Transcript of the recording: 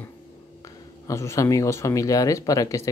A sus amigos, familiares, para que este